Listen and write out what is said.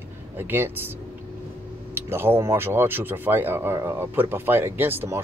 against the whole martial law troops, or put up a fight against the martial